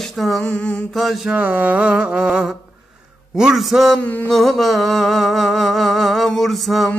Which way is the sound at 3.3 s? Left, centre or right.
Centre.